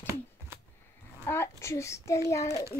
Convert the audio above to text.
Actress Delia.